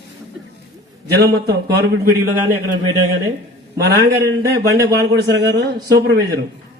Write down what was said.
జిల్లా మొత్తం గవర్నమెంట్ మీటింగ్లో కానీ ఎక్కడ మీటింగ్ కానీ. మా నాన్నగారు ఏంటంటే బండే బాలకోటేశ్వర గారు సూపర్వైజరు.